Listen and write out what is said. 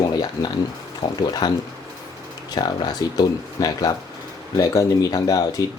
วงระยะนั้นของตัวท่าน ชาวราศีตุลนะครับ และก็จะมีทั้งดาวอาทิตย์